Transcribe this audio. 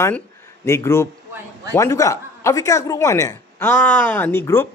Ni group 1 juga. Afika group 1 ya? Ah, ni group.